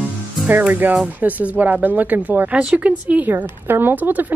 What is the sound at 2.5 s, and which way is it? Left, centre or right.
Speech, right.